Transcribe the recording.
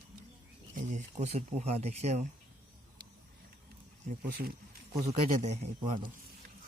এই যে কচুর পোহা দেখছো, কচু কচু কেটে দেয় এই পোহাটা।